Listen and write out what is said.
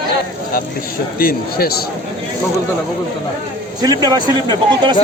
2603 শেষ। বকুলতলা, বকুলতলা। স্লিপ নে ভাই, স্লিপ নে, বকুলতলা।